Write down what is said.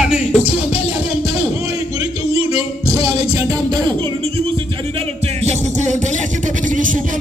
Ukiwa mbele ya Roho muda huu, Roho oikore kawuono. Roho amejiandaa muda huu Golo ni gima osechandi ndalo te. Ya kukuondolea kitu ambacho kimesumbua.